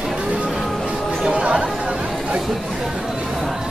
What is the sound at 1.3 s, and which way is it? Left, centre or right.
Chatter, right.